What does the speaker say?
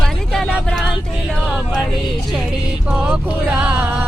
వనితల భ్రాంతిలో పడి చెడిపోకురా.